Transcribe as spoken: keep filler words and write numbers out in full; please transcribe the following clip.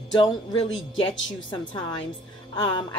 don't really get you sometimes. Um,